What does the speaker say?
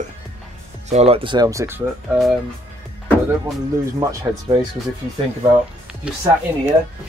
So I like to say I'm 6 foot. I don't want to lose much headspace because if you think about, if you're sat in here,